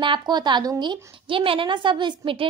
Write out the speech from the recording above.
मैं आपको बता दूंगी। ये मैंने ना सब स्प्लिट।